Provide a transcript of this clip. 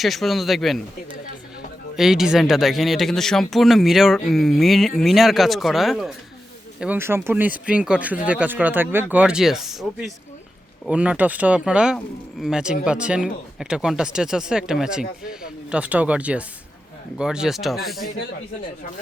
শেষ পর্যন্ত দেখবেন। এই ডিজাইনটা দেখেন, এটা কিন্তু সম্পূর্ণ মিনার কাজ করা এবং সম্পূর্ণ স্প্রিং কট সুতিতে কাজ করা থাকবে। গর্জিয়াস। অন্য টপসটাও আপনারা ম্যাচিং পাচ্ছেন, একটা কন্ট্রাস্ট আছে, একটা ম্যাচিং। টপসটাও gorgeous, gorgeous tops.